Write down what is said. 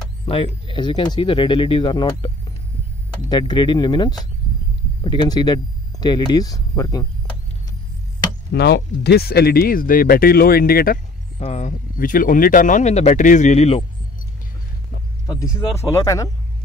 Now as you can see, the red LEDs are not that great in luminance, but you can see that the LED is working. Now this LED is the battery low indicator, which will only turn on when the battery is really low. Now this is our solar panel.